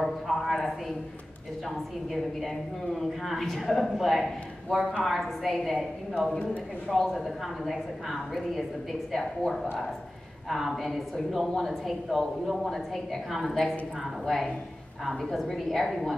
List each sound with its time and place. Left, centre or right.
0.0 s a sound: centre
2.4 s a woman's voice: centre
6.3 s a man's voice: left
6.9 s a woman's voice: centre